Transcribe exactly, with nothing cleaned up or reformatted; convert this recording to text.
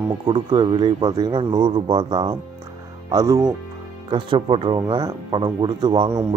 நம்ம கொடுக்குற விலை பார்த்திங்கன்னா நூறுரூபா தான். அதுவும் கஷ்டப்படுறவங்க பணம் கொடுத்து வாங்க முடியும்.